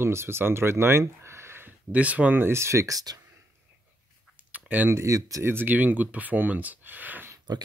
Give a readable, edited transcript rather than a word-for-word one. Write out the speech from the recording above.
With Android 9. This one is fixed and it's giving good performance. Okay.